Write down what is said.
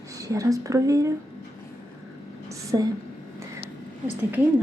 Ще раз провірю. Все. Ось такий.